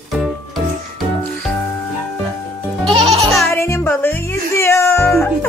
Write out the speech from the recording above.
Sare'nin balığı yüzüyor.